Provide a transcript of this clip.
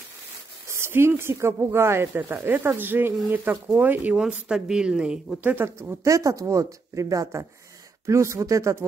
Сфинксика пугает это. Этот же не такой, и он стабильный. Вот этот вот, ребята, плюс вот этот вот.